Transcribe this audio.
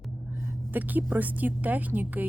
Такі прості техніки,